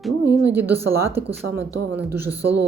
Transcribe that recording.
Ну, іноді до салатику саме то вони дуже солодкі.